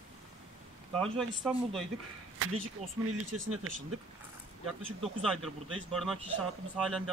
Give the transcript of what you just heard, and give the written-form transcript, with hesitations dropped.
Daha önce İstanbul'daydık. Bilecik Osmaneli ilçesine taşındık. Yaklaşık 9 aydır buradayız. Barınak inşaatımız halen